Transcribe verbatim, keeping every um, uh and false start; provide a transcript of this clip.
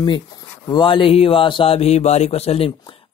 वालिही व असहाबिही बारिक वसल्लम।